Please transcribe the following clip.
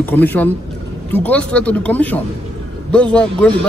Commission to go straight to the commission. Those who are going to